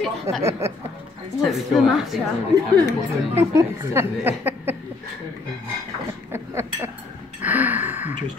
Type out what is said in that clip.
What's the matter? You just.